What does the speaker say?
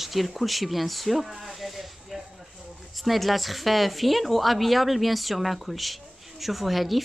ديال كلشي bien sûr، سنيدلات خفافين و habillables bien sûr مع كلشي. شوفوا هذه.